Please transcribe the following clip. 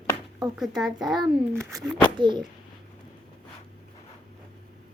O kadar da mümkün değil.